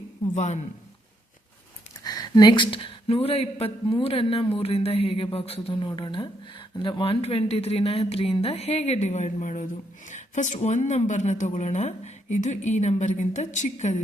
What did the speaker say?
1. Next 123ನ್ನು 3ರಿಂದ ಹೇಗೆ ಭಾಗಿಸೋದು ನೋಡೋಣ. ಅಂದರೆ 123ನ 3ಯಿಂದ ಹೇಗೆ ಡಿವೈಡ್ ಮಾಡೋದು? ಫಸ್ಟ್ ಒಂದು ನಂಬರ್ನ ತಗೊಳ್ಳೋಣ. ಇದು ಈ ನಂಬರ್ಗಿಂತ ಚಿಕ್ಕದಿದೆ.